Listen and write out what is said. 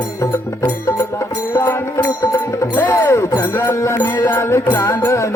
तुला मिळाली रुक्मिणी. हे चंद्राला मिळाले चांदणी.